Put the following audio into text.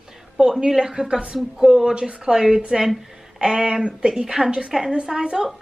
But New Look have got some gorgeous clothes in that you can just get in the size up.